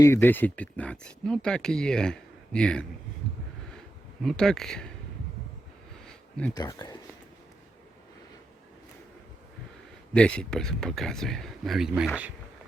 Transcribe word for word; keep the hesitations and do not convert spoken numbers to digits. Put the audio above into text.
Їх десять-п'ятнадцять. Ну так і є. Ні. Ну так. Не так. десять показує, навіть менше.